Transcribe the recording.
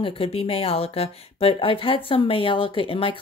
It could be Mayolica, but I've had some Mayolica in my